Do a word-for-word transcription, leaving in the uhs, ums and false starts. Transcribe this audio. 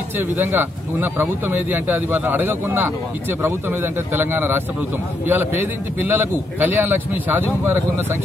ఇచ్చే విధంగా ఉన్న ప్రభుత్వం ఏది అంటే అది వారు అడగకున్నా ఇచ్చే ప్రభుత్వం ఏదంటే తెలంగాణ రాష్ట్ర ప్రభుత్వం. ఇవాళ పేదింటి పిల్లలకు కళ్యాణ లక్ష్మి, షాదీ ముబారక్ ఉన్న సంక్షేమ.